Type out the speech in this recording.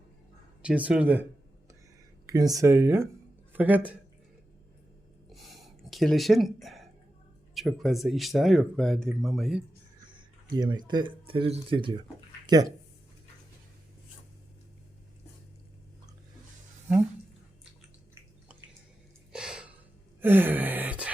Cesur da gün sayıyor. Fakat Keleş'in çok fazla iştahı yok, verdiğim mamayı yemekte tereddüt ediyor. Gel. Hı? Evet.